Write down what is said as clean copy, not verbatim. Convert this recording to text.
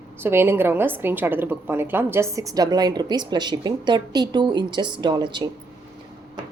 So வேணுங்கிறவங்க screenshot எடுத்து book பண்ணிக்கலாம். Just ₹699 plus shipping. 32 inches dollar chain.